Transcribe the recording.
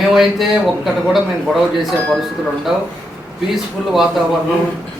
మేమైతే ఒక్కటి కూడా మేము గొడవ చేసే పరిస్థితులు ఉండవు. పీస్ఫుల్ వాతావరణం.